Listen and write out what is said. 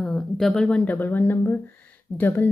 1111 number, double.